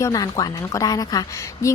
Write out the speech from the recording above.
ที่ยวนานกว่านั้นก็ได้นะคะยิ่ง